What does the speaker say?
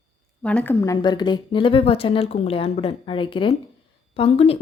வணக்கம் நண்பர்களே, நிலவேவா சேனலுக்கு உங்களை அன்புடன் அழைக்கிறேன். பங்குனி.